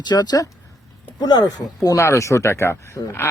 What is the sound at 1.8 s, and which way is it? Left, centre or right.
Speech, left.